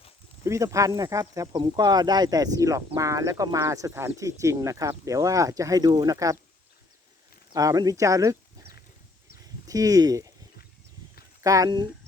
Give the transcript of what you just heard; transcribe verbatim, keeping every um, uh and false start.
พิพิธภัณฑ์นะครับแต่ผมก็ได้แต่ซีร็อกซ์มาแล้วก็มาสถานที่จริงนะครับ เดี๋ยวว่าจะให้ดูนะครับ อ่ามันมีจารึก ที่ การ